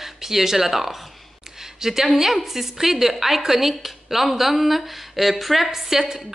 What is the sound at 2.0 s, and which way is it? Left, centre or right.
A woman's voice, centre.